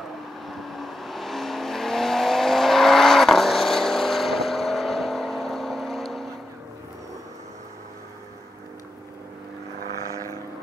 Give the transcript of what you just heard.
(no speech)